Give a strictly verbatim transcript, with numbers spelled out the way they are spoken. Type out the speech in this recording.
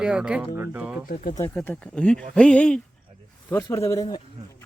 Okay. ತಕ ತಕ ತಕ. I I, ತೋರಿಸ್ಬಾರ್ದ ಬೇರೆ.